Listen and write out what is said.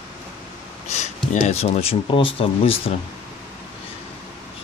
Меняется он очень просто, быстро.